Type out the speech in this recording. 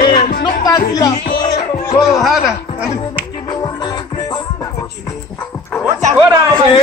Ndinokubatsira. Go harder.